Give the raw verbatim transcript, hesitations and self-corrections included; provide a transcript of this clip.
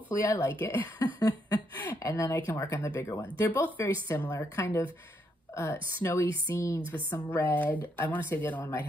Hopefully I like it. And then I can work on the bigger one. They're both very similar, kind of uh, snowy scenes with some red. I wanna say the other one might